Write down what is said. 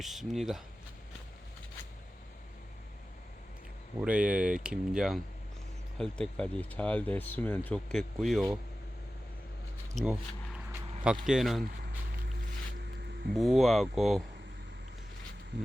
있습니다. 올해의 김장 할 때까지 잘 됐으면 좋겠고요. 밖에는 무하고.